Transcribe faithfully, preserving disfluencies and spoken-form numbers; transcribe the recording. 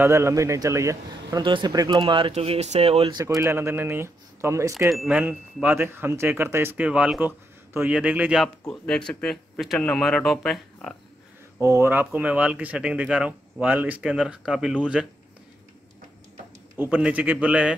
ज़्यादा लंबी नहीं चल रही है, परंतु ऐसे प्रॉब्लम आ रही चूँकि इससे ऑयल से कोई लेना देना नहीं है। तो हम इसके मेन बात है, हम चेक करते हैं इसके वाल को। तो ये देख लीजिए, आप देख सकते हैं पिस्टन हमारा टॉप है और आपको मैं वाल की सेटिंग दिखा रहा हूँ। वाल इसके अंदर काफ़ी लूज है, ऊपर नीचे की प्ले है।